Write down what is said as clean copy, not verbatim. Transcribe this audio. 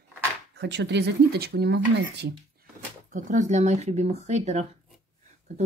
Хочу отрезать ниточку, не могу найти. Как раз для моих любимых хейтеров, которые